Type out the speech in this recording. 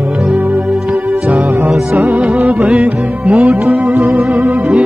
चाह सबै मुटु।